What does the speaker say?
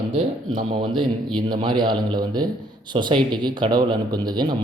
வந்து நம்ம வந்து இந்த மாதிரி ஆளுங்களை வந்து சொசைட்டிக்கு கடவுள் அனுப்புனதுக்கு நம்ம.